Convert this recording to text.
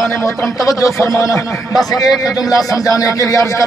मोहतरम तवज्जो फरमाना, बस एक जुमला समझाने के लिए अर्ज़ कर।